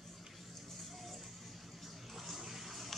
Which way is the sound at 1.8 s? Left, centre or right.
Centre.